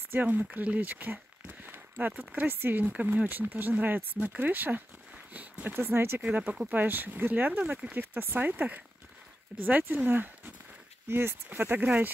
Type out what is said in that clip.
Сделал на крылечке. Да, тут красивенько, мне очень тоже нравится на крыше. Это, знаете, когда покупаешь гирлянду на каких-то сайтах, обязательно есть фотографии.